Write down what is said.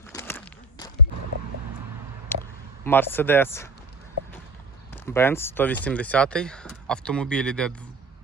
Mercedes Benz 180. Автомобіль іде.